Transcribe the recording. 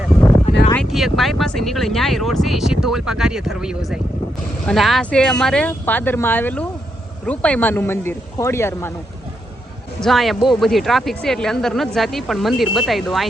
અને અહીંથી એક બાયપાસ નીકળે, ન્યાય રોડ છે, એ સીધો ઓલપા ગારિયાધાર વયો જાય. અને આ છે અમારે પાદરમાં આવેલું રૂપાઈમાનું મંદિર, ખોડિયારમાંનું. જો અહીંયા બહુ બધી ટ્રાફિક છે એટલે અંદર નથી જાતી, પણ મંદિર બતાવી દઉં. અહીં.